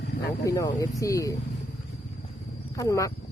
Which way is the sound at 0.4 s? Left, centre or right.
Centre.